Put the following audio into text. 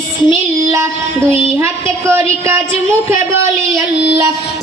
বিসমিল্লাহ, দুই হাতে করি কাজ, মুখে বলি আল্লাহ।